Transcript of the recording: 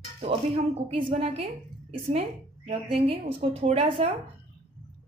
तो अभी हम कुकीज़ बना के इसमें रख देंगे। उसको थोड़ा सा।